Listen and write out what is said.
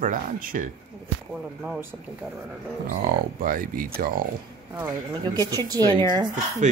Aren't you? Look at the poor little nose. Something got her on her nose. Oh, baby doll. All right, let me go get your dinner.